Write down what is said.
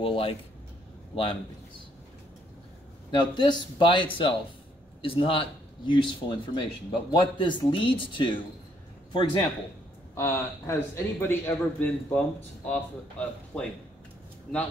Will like lima beans. Now, this by itself is not useful information, but what this leads to, for example, has anybody ever been bumped off a plane? Not